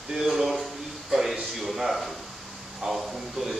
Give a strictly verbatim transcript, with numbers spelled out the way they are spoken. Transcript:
De dolor y presionarlo a un punto de